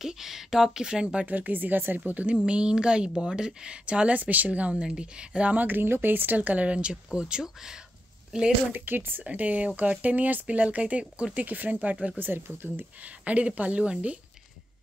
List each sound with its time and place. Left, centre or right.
0.0 s speech: centre
1.2 s speech: right
2.0 s speech: right
2.3 s a woman's voice: right
4.2 s speech: right
4.8 s a woman's voice: right
5.4 s speech: right
5.7 s speech: right
6.3 s a woman's voice: right; by 8.5 s centre
8.7 s speech: right
9.2 s speech: right
11.3 s speech: right
13.2 s speech: right